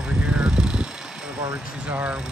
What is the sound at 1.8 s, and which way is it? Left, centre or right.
Speech, right.